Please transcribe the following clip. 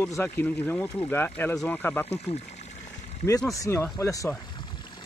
Todos aqui, não tiver um outro lugar, elas vão acabar com tudo. Mesmo assim, ó, olha só.